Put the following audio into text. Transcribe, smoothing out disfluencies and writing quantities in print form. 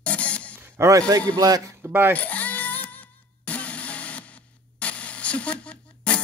All right, thank you, Black. Goodbye. Support.